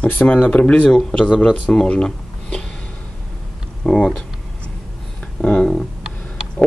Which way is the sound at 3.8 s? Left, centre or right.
Centre.